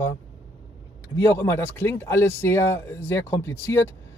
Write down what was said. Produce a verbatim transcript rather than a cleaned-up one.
Wie auch immer, das klingt alles sehr, sehr kompliziert.